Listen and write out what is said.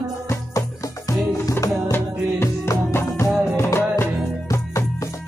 Krishna Krishna, Hare Hare.